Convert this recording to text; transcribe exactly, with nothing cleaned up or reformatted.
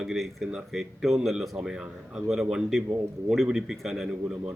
ആഗ്രഹിക്കുന്നവർക്ക് ഏറ്റവും നല്ല സമയമാണ്. അതുപോലെ വണ്ടി മോടി പിടിപ്പിക്കാൻ അനുകൂലമാണ്.